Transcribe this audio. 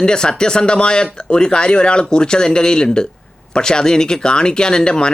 സത്യസന്ധമായ ഒരു കാര്യം ഒരാൾ കുറിച്ചത് എന്റെ കയ്യിലുണ്ട്. പക്ഷേ അത് എനിക്ക് കാണിക്കാൻ എന്റെ.